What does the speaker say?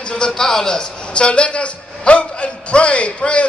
Of the powerless. So let us hope and pray. Pray.